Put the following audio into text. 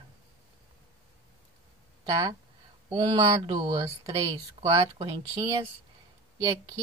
Tá? Uma, duas, três, quatro correntinhas. E aqui.